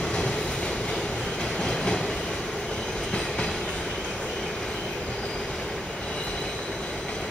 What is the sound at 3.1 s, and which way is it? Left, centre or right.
Train, centre.